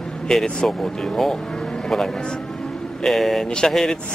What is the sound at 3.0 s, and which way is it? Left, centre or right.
Speech, centre.